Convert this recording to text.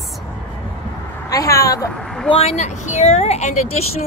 I have one here and additionally